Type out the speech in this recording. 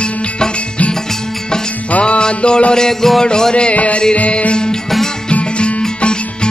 हाँ, धोळो रे घोड़ो रे हरि रे।